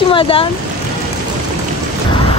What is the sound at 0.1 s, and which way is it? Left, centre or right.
Speech, centre.